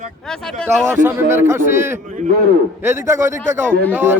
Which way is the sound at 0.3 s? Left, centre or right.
Centre.